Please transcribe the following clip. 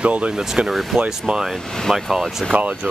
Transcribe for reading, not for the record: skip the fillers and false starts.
Building that's going to replace my college, the College